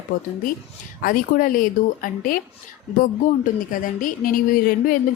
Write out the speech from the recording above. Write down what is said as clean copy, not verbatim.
సరిపోతుంది. అది కూడా లేదు అంటే బొగ్గు ఉంటుంది కదండి. నేను ఇవి రెండు ఎందుకు